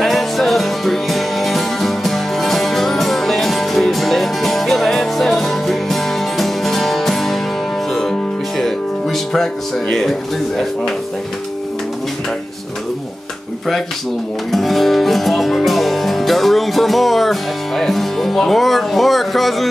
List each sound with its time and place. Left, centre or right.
0.0 s music: centre
14.5 s music: centre